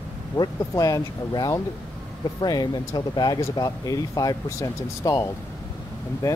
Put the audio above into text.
Work the flange around the frame until the bag is about 85% installed, and then